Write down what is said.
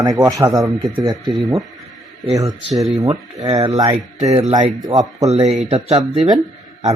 অনেক অসাধারণ কিন্তু একটি রিমোট। এ হচ্ছে remote. Light off করলে এটা চাপ দিবেন, আর।